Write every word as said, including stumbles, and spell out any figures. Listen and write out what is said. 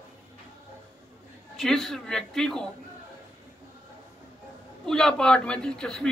जिस व्यक्ति को पूजा पाठ में दिलचस्पी।